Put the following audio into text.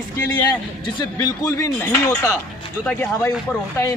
इसके लिए है जिसे बिल्कुल भी नहीं होता, जो था कि हाँ भाई ऊपर होता ही।